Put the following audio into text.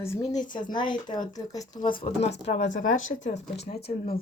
Зміниться, знаєте, от якась у вас одна справа завершиться, розпочнеться нова.